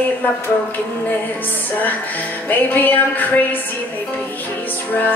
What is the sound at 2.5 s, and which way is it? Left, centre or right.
Music, left.